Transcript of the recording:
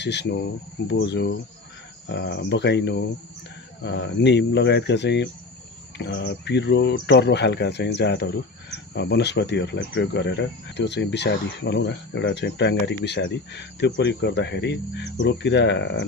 सिस्नो, बोझो, बकाइनो, निम लगायतका चाहिँ पिरो टर्रो खालका चाहिँ जातहरू वनस्पतिहरूलाई प्रयोग गरेर त्यो चाहिँ विषादी भनौँ न, एउटा चाहिँ प्राङ्गारिक विषादी त्यो प्रयोग गर्दाखेरि रोग किरा।